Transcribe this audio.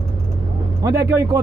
Onde é que eu encontro?